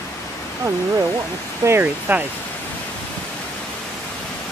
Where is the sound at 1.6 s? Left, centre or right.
Right.